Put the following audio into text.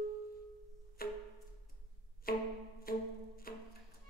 (no speech)